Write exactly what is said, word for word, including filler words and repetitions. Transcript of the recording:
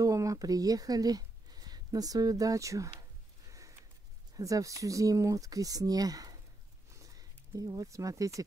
Дома приехали на свою дачу за всю зиму вот к весне. И вот смотрите,